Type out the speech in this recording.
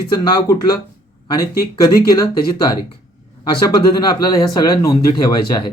तिचं नाव कुठलं आणि ती कधी केलं त्याची तारीख. अशा पद्धतीनं आपल्याला ह्या सगळ्या नोंदी ठेवायच्या आहेत.